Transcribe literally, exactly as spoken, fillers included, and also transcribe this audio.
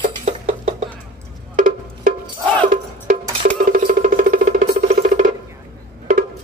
(no speech)